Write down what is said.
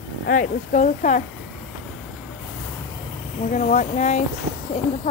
All right, let's go to the car. We're going to walk nice in the park.